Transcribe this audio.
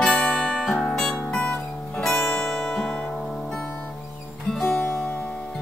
(no speech)